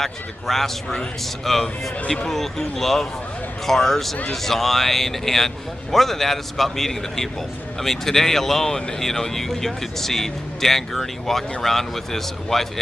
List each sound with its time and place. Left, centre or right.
0.0 s speech: centre